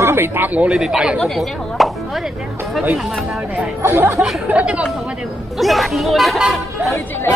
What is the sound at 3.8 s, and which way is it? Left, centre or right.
Speech, right.